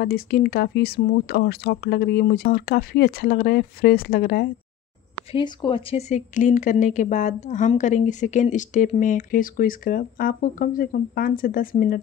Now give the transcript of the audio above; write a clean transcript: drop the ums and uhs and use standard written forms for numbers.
Skin काफ़ी smooth और soft लग रही है मुझे और काफ़ी अच्छा लग रहा है, फ्रेश लग रहा है। फेस को अच्छे से क्लीन करने के बाद हम करेंगे सेकेंड स्टेप में फेस को स्क्रब। आपको कम से कम 5 से 10 मिनट।